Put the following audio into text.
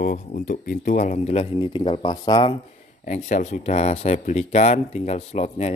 Untuk pintu alhamdulillah ini tinggal pasang, engsel sudah saya belikan, tinggal slotnya.